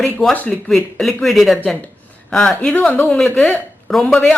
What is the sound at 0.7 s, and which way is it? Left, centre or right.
Speech, centre.